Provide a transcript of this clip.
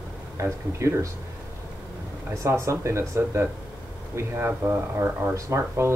As computers. I saw something that said that we have our smartphones.